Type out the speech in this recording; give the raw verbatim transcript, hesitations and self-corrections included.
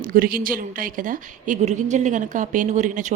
గురిగింజలు ఉంటాయి కదా, ఈ గురిగింజల్ని కనుక పేను కొరికిన చోట.